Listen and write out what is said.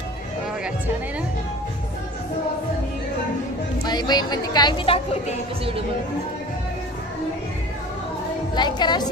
बघा, छान आहे ना? माझी बहीण म्हणते काय मी दाखवते. लाईक करा.